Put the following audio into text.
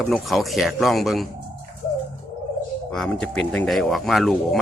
กับนกเขาแขกลองเบิ่ง ว่ามันจะเป็นจั่งใดออกมาลูกออกมา